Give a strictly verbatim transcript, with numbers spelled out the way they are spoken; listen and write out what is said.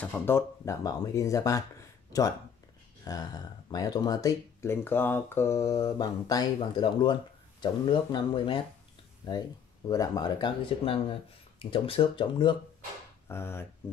Sản phẩm tốt, đảm bảo made in Japan, chuẩn. À, máy automatic lên co cơ bằng tay bằng tự động luôn, chống nước năm mươi mét. Đấy, vừa đảm bảo được các cái chức năng chống xước, chống nước, à,